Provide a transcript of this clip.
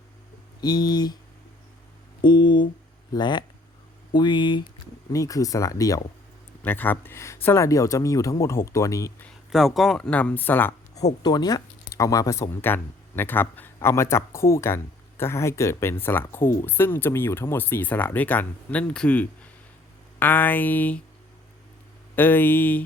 อี อู และ อุย นี่คือสระเดี่ยว นะครับ สระเดี่ยวจะมีอยู่ทั้งหมด 6 ตัวนี้ เราก็นำสระ 6 ตัวเนี้ยเอามาผสมกันนะครับ เอามาจับคู่กัน ก็ให้เกิดเป็นสระคู่ ซึ่งจะมีอยู่ทั้งหมด 4 สระด้วยกัน นั่นคือ I เอย